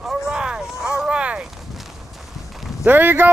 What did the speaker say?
All right, all right. There you go.